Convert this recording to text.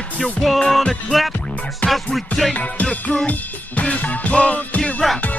You wanna clap as we take you through this funky rap.